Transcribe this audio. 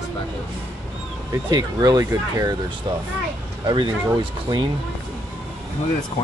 They take really good care of their stuff. Everything's always clean. Look at this corner.